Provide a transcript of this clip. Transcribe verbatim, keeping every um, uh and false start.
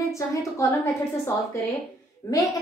चाहे तो column method से सॉल्व करें। मैं।